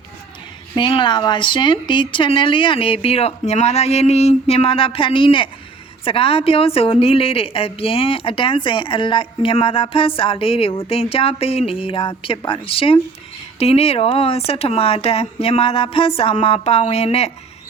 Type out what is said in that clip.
မင်္ဂလာပါရှင်။ဒီ channel လေးကနေပြီးတော့မြန်မာစာရေးနည်းမြန်မာစာဖတ်နည်းနဲ့စကားပြောဆိုနည်းလေးတွေအပြင်အတန်းစဉ်အလိုက်မြန်မာစာဖတ်စာလေးတွေကိုသင်ကြားပေးနေတာဖြစ်ပါတယ်ရှင်ဒီနေ့တော့ဆဋ္ဌမတန်းမြန်မာစာဖတ်စာမှာပါဝင်တဲ့